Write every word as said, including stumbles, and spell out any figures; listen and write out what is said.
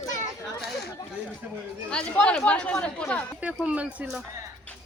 আজ পরে বাসায় পরে খুব ছিল।